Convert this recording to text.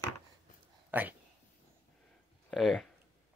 Hey. There.